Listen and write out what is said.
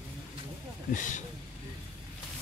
Yes.